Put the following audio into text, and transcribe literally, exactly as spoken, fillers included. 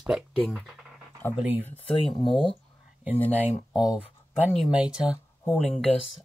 Expecting, I believe, three more in the name of Brand New Mater, Haulingus.